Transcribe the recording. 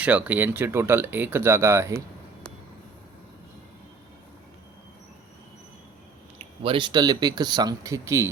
यांची टोटल एक जागा आहे. वरिष्ठ लिपिक सांख्यिकी.